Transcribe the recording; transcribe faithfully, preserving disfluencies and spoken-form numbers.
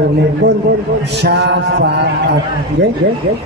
Pun syafaat nggih.